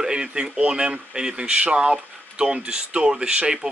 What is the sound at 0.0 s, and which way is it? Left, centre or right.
Speech, centre.